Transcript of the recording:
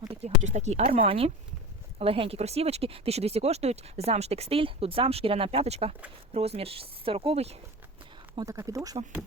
Ось такі Армані. Легенькі кросівочки, 1200 коштують, замш текстиль, тут замш, шкіряна п'яточка, розмір 40. Ось така підошва.